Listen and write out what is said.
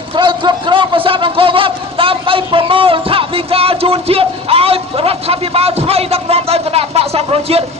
ត្រូវគ្រប់គ្រងប្រាសាទអង្គរវត្ត ដើម្បីប្រមូលថវិកាជូនជាតិ ឲ្យរដ្ឋាភិបាលថ្មីដឹកនាំដោយគណៈបក្សសង្គ្រោះជាតិ។